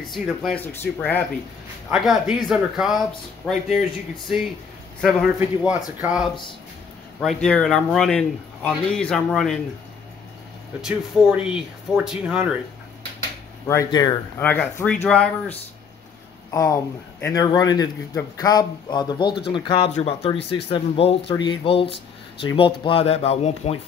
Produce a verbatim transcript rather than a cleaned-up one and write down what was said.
See, the plants look super happy. I got these under cobs right there, as you can see, seven hundred fifty watts of cobs right there. And I'm running on these, I'm running the two forty fourteen hundred right there. And I got three drivers, um, and they're running the, the cob, uh, the voltage on the cobs are about thirty-six, seven volts, thirty-eight volts. So you multiply that by one point